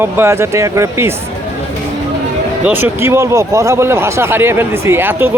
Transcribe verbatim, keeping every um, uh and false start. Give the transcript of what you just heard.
নব্বই হাজার টাকা করে পিস। দর্শক, কি বলবো, কথা বললে ভাষা হারিয়ে ফেলতেছি এত।